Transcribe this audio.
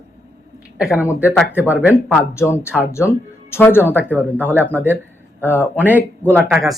এখানের মধ্যে থাকতে পারবেন 5 জন, 4 জন, 6 জনও থাকতে পারবেন। তাহলে আপনাদের অনেকগুলা টাকা।